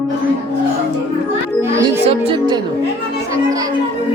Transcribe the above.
ನಿನ್ನ ಸಬ್ಜೆಕ್ಟ್ ಏನು?